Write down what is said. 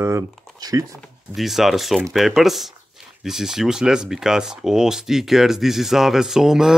Sheet. These are some papers. This is useless because, oh, stickers, this is awesome.